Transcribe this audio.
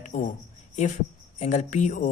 O. If angle PO.